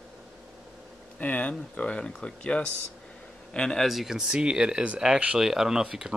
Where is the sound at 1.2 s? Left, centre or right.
Left; by 3.8 s centre.